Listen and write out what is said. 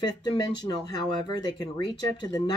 Fifth dimensional, however, they can reach up to the